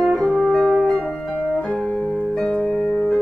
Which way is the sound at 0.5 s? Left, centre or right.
Centre.